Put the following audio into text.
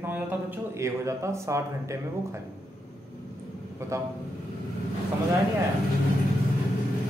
हो जाता बच्चों? ए हो जाता, 60 घंटे में वो खाली। बताओ समझ आया नहीं आया?